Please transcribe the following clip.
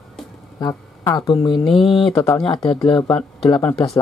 Album ini totalnya ada 18.